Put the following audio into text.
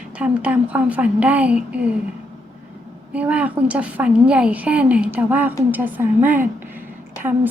ทำตามความฝันได้ ไม่ว่าคุณจะฝันใหญ่แค่ไหน แต่ว่าคุณจะสามารถ ทำ